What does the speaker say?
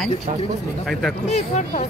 ¿Hay tacos? Sí, por favor.